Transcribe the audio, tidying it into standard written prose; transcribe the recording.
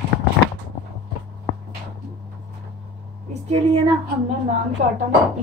इसके लिए ना हमने नान का आटा ना।